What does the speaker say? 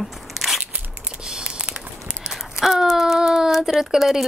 Ah, red color.